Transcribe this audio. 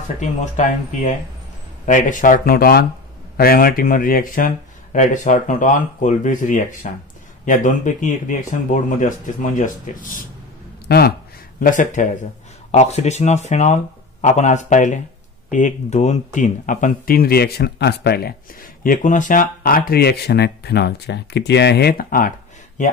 साठी most IMP आहे. Write a short note on Reimer Tiemann reaction, write a short note on Kolbe's reaction. या दोनपैकी एक reaction बोर्डमध्ये असतेच म्हणजे असतेच. हां, लक्षात ठेवायचं. Oxidation of phenol आपण आज पाहिले, एक, दोन, तीन, आपण तीन रिॲक्शन आज पाहिल्या. एकूण अशा आठ रिॲक्शन आहेत फेनॉलच्या. किती आहेत? आठ. या.